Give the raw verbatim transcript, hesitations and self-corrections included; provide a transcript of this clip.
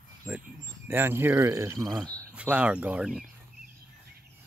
But down here is my flower garden.